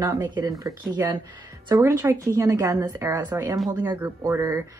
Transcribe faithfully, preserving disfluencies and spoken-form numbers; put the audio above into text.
Not make it in for Kihyun. So we're gonna try Kihyun again this era. So I am holding a group order.